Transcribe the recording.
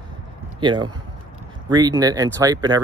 You know, reading and typing.